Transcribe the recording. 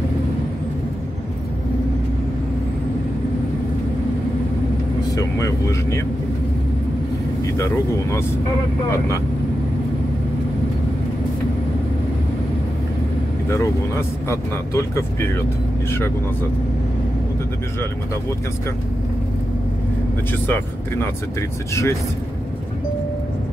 Все, мы в Лыжне. И дорога у нас одна. И дорога у нас одна, только вперед и шагу назад. Вот и добежали мы до Воткинска. На часах 13:36.